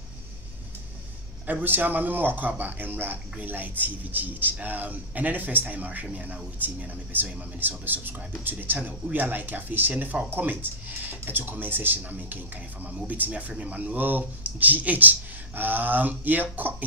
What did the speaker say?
Abusua, ma me ma wakɔ aba mmra Greenlight TV GH. Ɛnɛ ne first time ahwɛ me anaa wɔtie me anaa mepɛ sɛ ɔyɛ ma me ne sɛ wɔbɛ subscribe to the channel. Wowia, like, afei hyɛ ne fa wo comment ɛto comment section na menkenkan fa ma me. Wobɛtumi afrɛ me Manuel GH. Yɛkɔ.